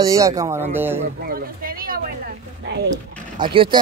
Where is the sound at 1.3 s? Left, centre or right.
Right.